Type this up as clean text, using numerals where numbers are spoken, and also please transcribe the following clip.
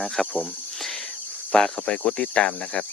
นะครับผม ฝากเข้าไปกดติดตามนะครับ